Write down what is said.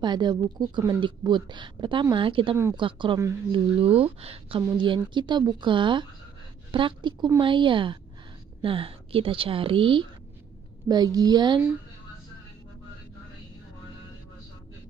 Pada buku Kemendikbud. Pertama, kita membuka Chrome dulu, kemudian kita buka Praktikum Maya. Nah, kita cari bagian.